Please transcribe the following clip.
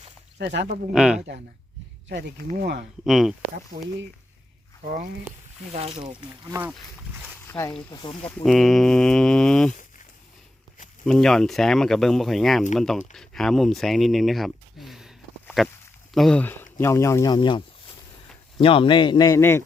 ใส่สารปรับปรุงดินอาจารย์นะใส่แต่ขี้งัว อืม กับปุ๋ยของที่ดาวโศกเนี่ยเอามาใส่ผสมกับปุ๋ย อืมมันหย่อนแสงมันกับเบิ้งบ่ค่อยงาม มันต้องหามุมแสงนิดนึงนะครับ อืม เออยอมยอมยอมยอมยอมใน